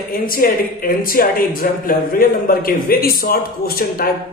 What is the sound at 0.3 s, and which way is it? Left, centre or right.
A woman's voice, left.